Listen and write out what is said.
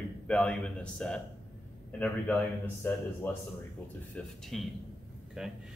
Value in this set, and every value in this set is less than or equal to 15. Okay?